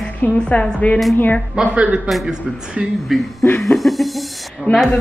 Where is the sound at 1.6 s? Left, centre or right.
Right.